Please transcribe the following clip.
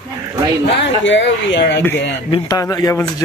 Right now, here we are again. Bintana gyapon si.